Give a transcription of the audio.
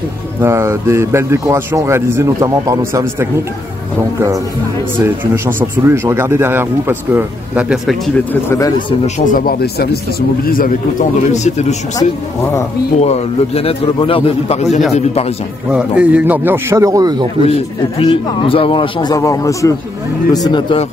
Des belles décorations réalisées notamment par nos services techniques. Donc c'est une chance absolue et je regardais derrière vous parce que la perspective est très très belle et c'est une chance d'avoir des services qui se mobilisent avec autant de réussite et de succès pour le bien-être et le bonheur des Villeparisiennes et des Villeparisiens. Voilà. Et il y a une ambiance chaleureuse en plus. Oui, et puis nous avons la chance d'avoir monsieur le sénateur.